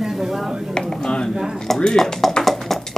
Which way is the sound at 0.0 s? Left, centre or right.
Centre.